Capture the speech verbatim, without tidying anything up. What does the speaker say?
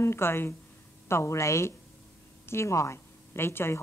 據道理之外，你最好。